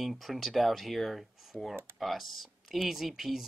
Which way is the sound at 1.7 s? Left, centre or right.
Right.